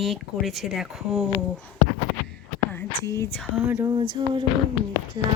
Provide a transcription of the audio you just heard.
মেঘ করেছে দেখো, আজি ঝড়ো ঝড়ো মেঘলা।